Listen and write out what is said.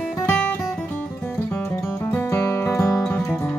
(no speech)